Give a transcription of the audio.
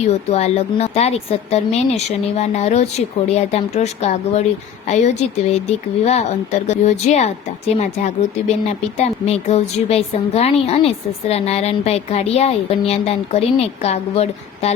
હતું. આ લગ્ન તારીખ 17 મેને શનિવારના રોજ શ્રી ખોડિયારધામ ટ્રસ્ટ કાગવડ આયોજિત વૈદિક વિવાહ અંતર્ગત યોજ્યા હતા, જેમાં જાગૃતિબેનના પિતા મેઘવજીભાઈ સંઘાણી અને સસરા નારાયણભાઈ ઘાડિયાએ કન્યાદાન કરીને કાગવડ.